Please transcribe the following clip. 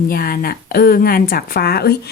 ญญาณอะเอองานจากฟ้า เอ้ย